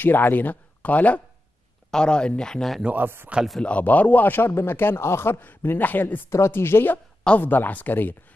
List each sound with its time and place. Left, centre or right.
0.0 s speech: left
1.9 s speech: centre
2.8 s speech: right
3.6 s speech: left
6.3 s speech: left
7.2 s speech: left